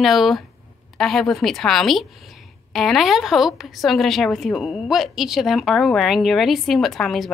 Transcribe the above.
Know, I have with me Tommy and I have Hope, so I'm going to share with you what each of them are wearing. You already seen what Tommy's wearing.